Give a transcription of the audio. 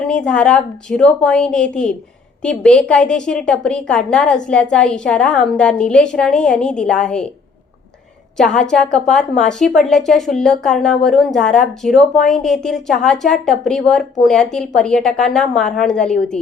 Zarap zero point येथील ती बेकायदेशीर टपरी काढणार असल्याचा इशारा आमदार निलेश राणे यांनी दिला आहे. चहाच्या कपात माशी पडल्याच्या क्षुल्लक कारणावरून झाराप झिरो पॉईंट येथील चहाच्या टपरीवर पुण्यातील पर्यटकांना मारहाण झाली होती.